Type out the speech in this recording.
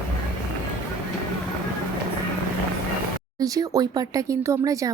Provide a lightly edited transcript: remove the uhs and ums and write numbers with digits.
ওই যে ওই পারটা কিন্তু আমরা যাব।